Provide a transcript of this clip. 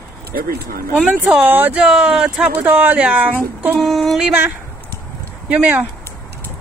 我们走就差不多2公里吗？有没有？